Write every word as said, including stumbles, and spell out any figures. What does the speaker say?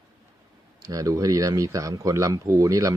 ดูให้ดีนะมีสามคนลำพูนี่ลำ